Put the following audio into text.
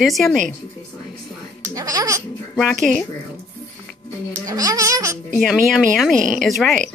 Is yummy. Rocky. Yummy, yummy, yummy is right.